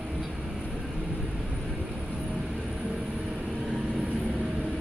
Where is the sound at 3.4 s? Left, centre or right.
Centre.